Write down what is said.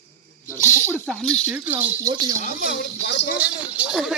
கூப்பிடு சாமி, சீக்கிரம் அவ போட்டு. ஆமா, அவளுக்கு பரபரன்னு இருக்கும்.